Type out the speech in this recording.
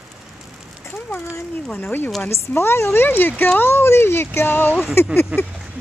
Come on, you want to smile. There you go. There you go.